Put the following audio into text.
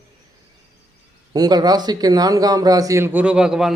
உங்கள் ராசிக்கு 4ஆம் ராசியில் குரு பகவான்.